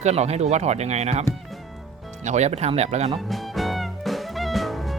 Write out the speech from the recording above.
เคลื่อนออกให้ดูว่าถอดยังไงนะครับ เดี๋ยวขออนุญาตไป timelapse แล้วกันเนาะ